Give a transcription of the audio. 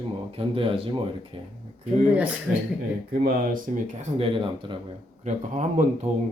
뭐 견뎌야지 뭐 이렇게 견뎌야지. 예, 그 말씀이 계속 내려 남더라고요. 그래갖고 한 번 더 온.